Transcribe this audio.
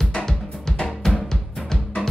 (no speech)